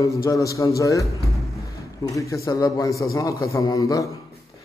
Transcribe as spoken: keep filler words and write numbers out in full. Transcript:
Joylashgan joyi ruhiy kasallar больницasining orqa tomonida.